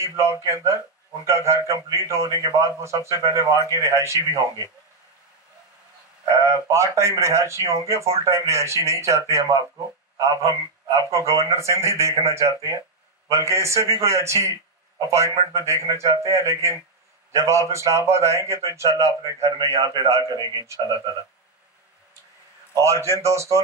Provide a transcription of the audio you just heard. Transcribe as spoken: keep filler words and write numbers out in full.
Block के अंदर उनका घर कंप्लीट होने के बाद वो सबसे पहले वहां के रिहायशी भी होंगे, पार्ट टाइम रिहायशी होंगे, फुल टाइम रिहायशी नहीं चाहते हम आपको। आप हम आपको गवर्नर सिंध ही देखना चाहते हैं, बल्कि इससे भी कोई अच्छी अपॉइंटमेंट पे देखना चाहते हैं। लेकिन जब आप इस्लामाबाद आएंगे तो इंशाल्लाह अपने घर में यहाँ पे रहा करेंगे इंशाल्लाह ताला। और जिन दोस्तों।